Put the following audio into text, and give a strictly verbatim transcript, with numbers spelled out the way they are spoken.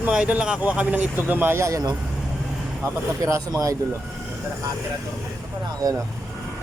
Mga idol, nakakuha kami ng itlog ng maya. Ayan oh. Apat na piraso mga idol oh. Ayan oh.